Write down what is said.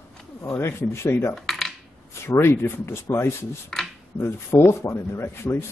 I've actually machined up 3 different displacers. There's a fourth one in there actually.